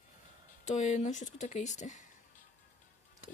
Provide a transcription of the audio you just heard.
To je na všetko také isté.